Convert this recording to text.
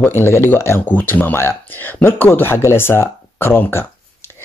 In laga dhigo ayaan kugu tilmaamaya. Markood waxaa galaysaa Chromeka.